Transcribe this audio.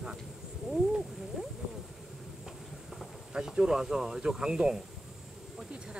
오, 그래? 다시 이쪽으로 와서 이쪽 강동. 어떻게 잘.